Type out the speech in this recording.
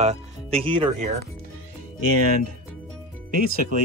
The heater here, and basically